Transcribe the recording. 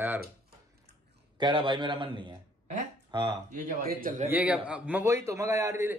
यार कह रहा भाई मेरा मन नहीं है। हैं? हाँ। ये क्या बात है? चल रहा है? ये क्या, मैं वही तो मगा यार।